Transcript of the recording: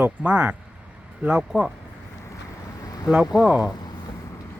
ลกมาก เราก็